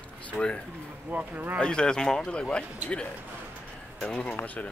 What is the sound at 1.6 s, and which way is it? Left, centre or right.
Speech, centre.